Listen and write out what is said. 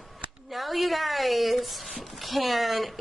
Now you guys can